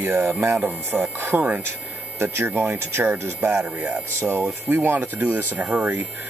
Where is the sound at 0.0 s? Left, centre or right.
Right.